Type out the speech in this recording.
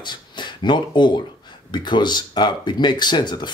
Not all, because it makes sense that the